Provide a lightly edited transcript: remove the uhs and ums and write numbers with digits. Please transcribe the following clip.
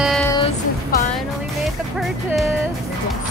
Finally made the purchase.